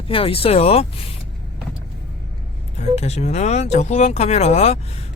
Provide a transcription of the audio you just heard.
되어 있어요. 자, 이렇게 하시면은, 자, 후방 카메라.